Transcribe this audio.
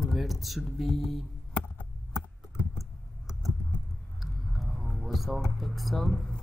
Width should be 700 pixel.